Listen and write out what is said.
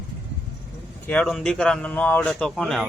ખેડૂત દીકરાને ન આવડે તો કોને આવડે?